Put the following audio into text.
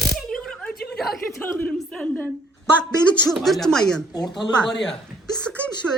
Geliyorum, öcümü daha kötü alırım senden. Bak beni çıldırtmayın. Bak. Ortalığı var ya. Bir sıkayım şöyle.